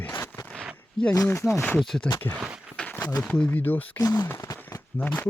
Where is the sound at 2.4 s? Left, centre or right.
Centre.